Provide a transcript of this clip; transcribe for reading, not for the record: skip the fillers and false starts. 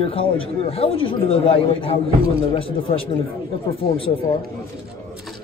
Your college career, how would you sort of evaluate how you and the rest of the freshmen have performed so far?